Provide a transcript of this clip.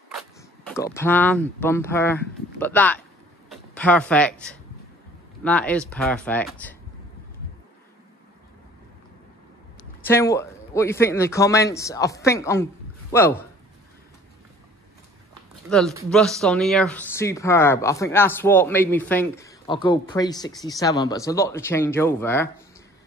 Got a plan, bumper, but that, perfect. That is perfect. Tell me what you think in the comments. I think I'm, well, the rust on here, superb. I think that's what made me think I'll go pre-67, but it's a lot to change over.